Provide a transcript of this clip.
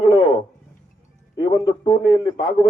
ಈ ಒಂದು ಟೂರ್ನಿಯಲ್ಲಿ ಭಾಗವಹಿಸಿ.